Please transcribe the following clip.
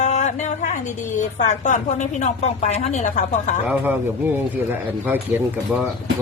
แนวทางดีๆ ฝากตอนพ่อแม่พี่น้องป้องไปเฮานี่แหละค่ะพ่อค่ะ พ่อก็มีจังซี่ละอันพ่อเขียนก็บ่